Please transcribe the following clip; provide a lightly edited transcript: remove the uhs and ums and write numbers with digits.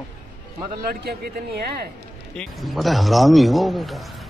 मतलब लड़कियां कितनी हैं? बड़ा हरामी हो बेटा।